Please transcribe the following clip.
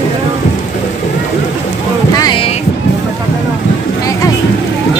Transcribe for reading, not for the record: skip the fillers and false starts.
Hi. Hi. Ay.